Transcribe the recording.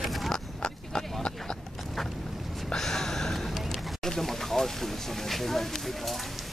A lot of them are college students, so they like take off.